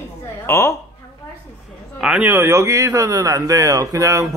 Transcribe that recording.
있어요? 어? 당구할 수 있어요? 아니요, 여기서는 안 돼요. 그냥.